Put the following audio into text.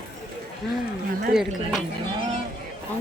இப்படி எடுக்கிறாங்க.